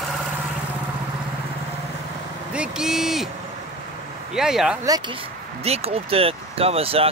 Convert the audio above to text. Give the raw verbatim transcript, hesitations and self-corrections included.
Dikkie! Ja, ja, lekker. Dik op de Kawasaki.